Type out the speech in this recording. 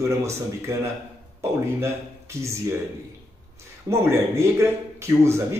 Moçambicana Paulina Chiziane. Uma mulher negra que usa